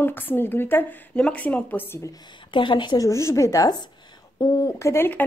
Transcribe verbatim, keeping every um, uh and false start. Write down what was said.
نقص من ال gluten le maximum possible. كان غنحتاجو جوج بيضات، وكذلك.